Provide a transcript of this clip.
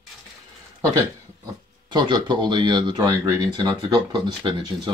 Okay, I've told you I put all the dry ingredients in. I forgot to put the spinach in, so